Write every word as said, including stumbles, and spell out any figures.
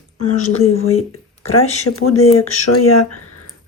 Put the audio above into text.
Можливо, краще буде, якщо я.